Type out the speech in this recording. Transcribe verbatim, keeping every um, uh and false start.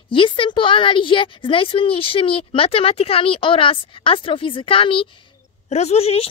Jestem po analizie z najsłynniejszymi matematykami oraz astrofizykami. Rozłożyliśmy